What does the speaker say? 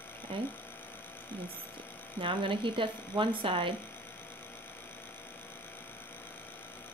Okay, you can see. Now I'm going to heat that one side.